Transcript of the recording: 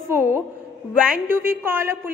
4. When do we call a